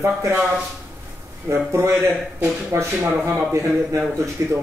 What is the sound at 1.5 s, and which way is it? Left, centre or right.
A man's voice, right.